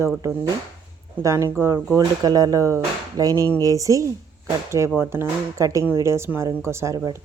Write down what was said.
ఒకటి ఉంది, దానికి gold colour lining వేసి కట్ చేయబోతున్నాను. కటింగ్ వీడియోస్ మరి ఇంకోసారి పెడతాను.